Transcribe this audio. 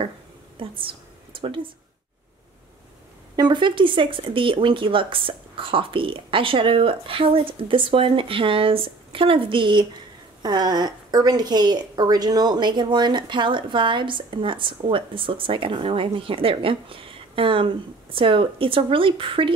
That's what it is. Number 56, the Winky Lux Coffee Eyeshadow Palette. This one has kind of the Urban Decay original Naked One palette vibes, and that's what this looks like. I don't know why I'm here. There we go. So it's a really pretty